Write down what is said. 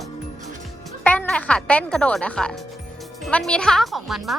เต้นหน่อยค่ะ เต้นกระโดดหน่อยค่ะ มันมีท่าของมันปะ